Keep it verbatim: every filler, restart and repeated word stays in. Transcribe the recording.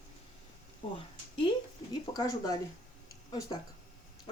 О, і тоді покажу далі. Ось так.